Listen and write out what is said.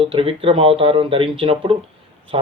త్రివిక్రమావతారం ధరించినప్పుడు.